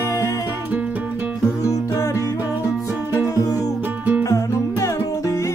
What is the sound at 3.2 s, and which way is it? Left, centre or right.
Music, left.